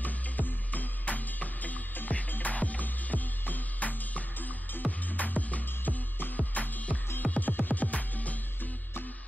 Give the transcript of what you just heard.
(no speech)